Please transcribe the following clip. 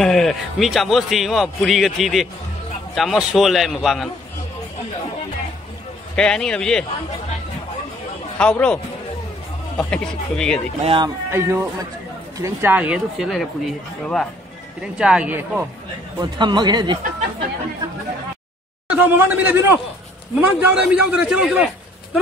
ꯃꯤ ꯆꯥꯃꯣꯁ ꯊꯤꯉꯣ, ꯄꯨꯔꯤꯒ ꯊꯤꯗꯦ꯫ ꯆꯥꯃꯣꯁ ꯁꯣꯜꯂꯦ ꯃꯄꯥꯡꯒꯜ꯫ ꯀꯩ ꯍꯥꯏꯅꯤꯡꯉꯤ ꯔꯕꯤꯖꯤ? ꯍꯥꯎꯕ꯭ꯔꯣ? ꯈꯨꯕꯤꯒꯗꯤ꯫ ꯃꯌꯥꯝ, ꯑꯩꯁꯨ ꯈꯤꯇꯪ ꯆꯥꯒꯦ, ꯑꯗꯨ ꯁꯤꯗ ꯂꯩꯔꯦ ꯄꯨꯔꯤ꯫ ꯕꯕꯥ, ꯈꯤꯇꯪ ꯆꯥꯒꯦꯀꯣ꯫ ꯑꯣ, ꯊꯝꯃꯒꯦ ꯍꯧꯖꯤꯛ꯫ ꯃꯃꯥꯡꯗ ꯃꯤ ꯂꯩꯕꯤꯅꯣ꯫ ꯃꯃꯥꯡ ꯌꯥꯎꯔꯦ, ꯃꯤ ꯌꯥꯎꯗ꯭ꯔꯦ, ꯆꯦꯜꯂꯣ, ꯆꯦꯜꯂꯣ꯫